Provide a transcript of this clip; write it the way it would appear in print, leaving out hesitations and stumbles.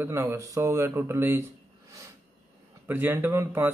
कितना हो गया? 100 हो गया total as. Present में उन 5।